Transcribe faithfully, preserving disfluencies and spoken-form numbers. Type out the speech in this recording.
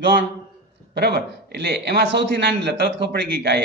ગણ, બરાબર? એટલે એમાં સૌથી નાની, એટલે તરત ખબર પડી ગઈ કે આ.